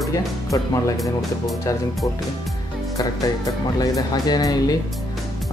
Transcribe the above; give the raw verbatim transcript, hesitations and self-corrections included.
Cut ಮಾಡಲಾಗಿದೆ. ನೋಡ್ತಿರ್ಬೋದು, charging ಪೋರ್ಟ್ಗೆ ಕರೆಕ್ಟಾಗಿ ಕಟ್ ಮಾಡಲಾಗಿದೆ. ಹಾಗೆಯೇ ಇಲ್ಲಿ.